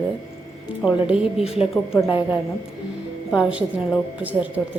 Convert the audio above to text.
Already ഈ ബീഫിലൊക്കെ ഉപ്പുണ്ടായ കാരണം അപ്പോൾ ആവശ്യത്തിനുള്ള ഉപ്പ് ചേർത്ത് കൊടുത്തിട്ടുണ്ട്.